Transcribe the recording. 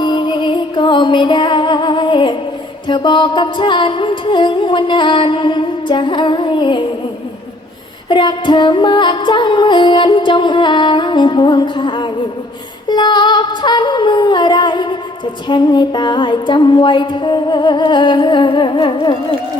ก็ไม่ได้ เธอบอกกับฉันถึงวันนั้นจะให้ รักเธอมากจังเหมือนจงอางห่วงไข่ หลอกฉันเมื่อไร จะแช่งให้ตายจำไว้เธอ